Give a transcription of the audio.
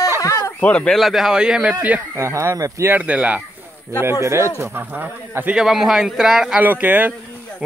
Por verlas dejado ahí se me pierde. Ajá, se me pierde el derecho. Ajá. Así que vamos a entrar a lo que es.